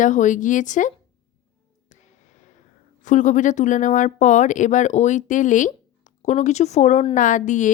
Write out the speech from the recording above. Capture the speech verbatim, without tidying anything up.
হয়ে গিয়েছে। ফুলকপিটা তুলে নেওয়ার পর এবার ওই তেলেই কোনো কিছু ফোড়ন না দিয়ে।